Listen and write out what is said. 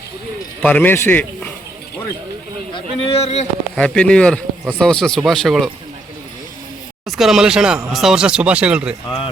Parameshi, happy new year, ಹೊಸ ವರ್ಷ ಶುಭಾಶಯಗಳು. ನಮಸ್ಕಾರ ಮಲ್ಲೇಶಣ್ಣ, ಹೊಸ ವರ್ಷ ಶುಭಾಶಯಗಳು ರೀ.